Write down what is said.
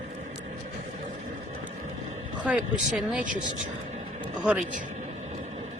Хай уся нечисть горить.